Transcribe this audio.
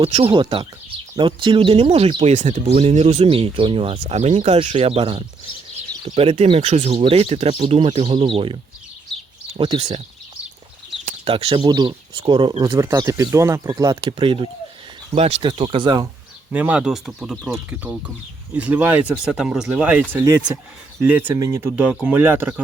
От чого так? От ці люди не можуть пояснити, бо вони не розуміють того нюанс. А мені кажуть, що я баран. То перед тим, як щось говорити, треба подумати головою. От і все. Так, ще буду скоро розвертати піддона, прокладки прийдуть. Бачите, хто казав, нема доступу до пробки толком. І зливається, все там розливається, лється, лється мені тут до акумулятора.